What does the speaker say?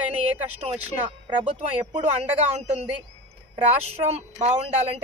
ఏ కష్టం వచ్చినా ప్రభుత్వం ఎప్పుడు అండగా ఉంటుంది. రాష్ట్రం బాగుండాలంటే.